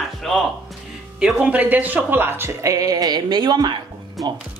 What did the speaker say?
Ó, eu comprei desse chocolate, é meio amargo, ó.